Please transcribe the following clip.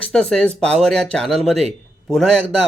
Sixth sense power या चॅनलमध्ये पुन्हा एकदा.